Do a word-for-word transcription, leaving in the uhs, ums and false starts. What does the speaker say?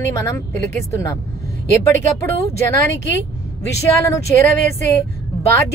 మనం తిలకిస్తున్నాం. ఎప్పటికప్పుడు జనానికి విషయాలను చేరవేసే బాధ్యత.